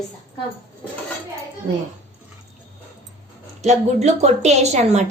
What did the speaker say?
ఇట్లా గుడ్లు కొట్టి వేసిన అనమాట.